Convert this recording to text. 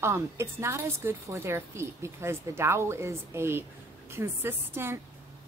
It's not as good for their feet because the dowel is a consistent